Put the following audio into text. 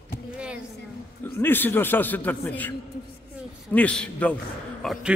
Ne znam. Nisi do sad se takmičio? Nisam. Nisi, dobro. A ti?